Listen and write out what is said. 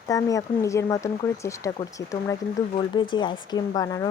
তা আমি এখন নিজের মতন করে চেষ্টা করছি। তোমরা কিন্তু বলবে যে আইসক্রিম বানানোর।